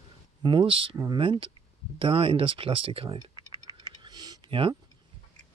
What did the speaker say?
Muss, Moment, da in das Plastik rein. Ja?